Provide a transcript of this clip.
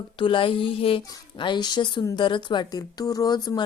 तुलाही हे आयुष्य सुंदरच वाटेल. तू रोज.